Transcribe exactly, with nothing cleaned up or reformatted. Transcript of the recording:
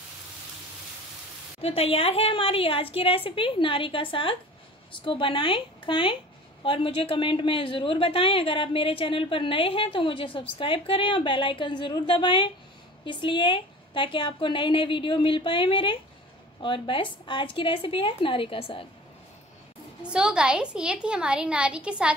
तो तैयार है हमारी आज की रेसिपी नारी का साग। इसको बनाएं, खाएं और मुझे कमेंट में ज़रूर बताएं। अगर आप मेरे चैनल पर नए हैं तो मुझे सब्सक्राइब करें और बेल आइकन ज़रूर दबाएं, इसलिए ताकि आपको नए नए वीडियो मिल पाए मेरे। और बस आज की रेसिपी है नारी का साग। सो गाइस, ये थी हमारी नारी के साग।